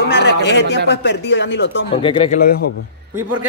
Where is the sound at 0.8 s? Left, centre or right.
Left.